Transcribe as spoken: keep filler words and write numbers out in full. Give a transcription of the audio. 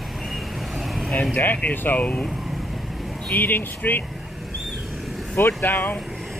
And that is our eating street, foot down.